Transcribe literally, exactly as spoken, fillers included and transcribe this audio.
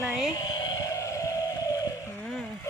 ไหน อืม